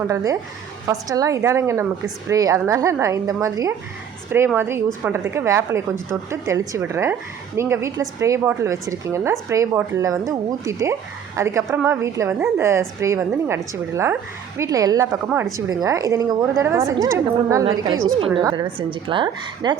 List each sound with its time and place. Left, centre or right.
0.1 s a woman's voice: centre
15.3 s a woman's voice: centre
15.5 s a woman's voice: centre